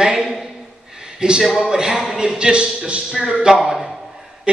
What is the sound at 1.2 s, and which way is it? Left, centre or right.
Speech, right.